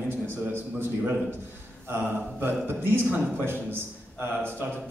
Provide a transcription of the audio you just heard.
Internet, so that's mostly irrelevant. But these kind of questions started.